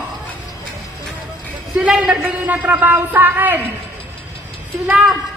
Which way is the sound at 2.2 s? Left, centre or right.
Right.